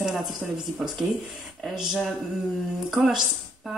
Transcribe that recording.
Relacji w Telewizji Polskiej, że kolarz z